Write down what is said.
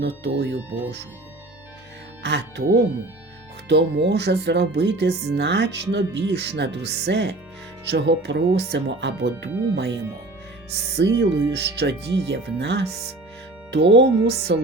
Повнотою Божою. А тому, хто може зробити значно більш над усе, чого просимо або думаємо, силою, що діє в нас, тому.